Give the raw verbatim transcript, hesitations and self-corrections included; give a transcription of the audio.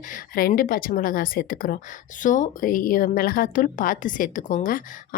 ரெண்டு பச்சை மிளகா சேர்த்துக்கிறோம். ஸோ மிளகாத்தூள் பார்த்து சேர்த்துக்கோங்க.